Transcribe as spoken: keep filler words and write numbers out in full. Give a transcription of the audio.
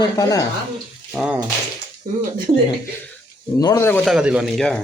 ತಾನೇ? ಹಾಂ, ನೋಡಿದ್ರೆ ಗೊತ್ತಾಗೋದಿಲ್ವ ನಿಂಗೆ?